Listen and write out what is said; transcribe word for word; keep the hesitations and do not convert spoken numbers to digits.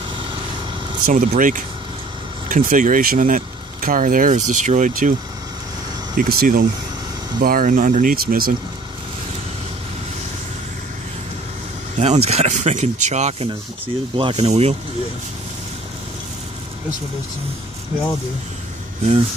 Some of the brake configuration on that car there is destroyed too. You can see the bar and underneath's missing. That one's got a freaking chalk in her. See it blocking the wheel? Yeah. This one does too. They all do. Yeah.